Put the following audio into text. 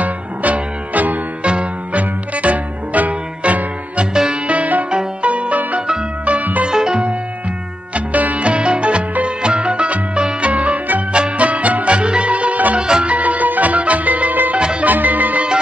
(no speech)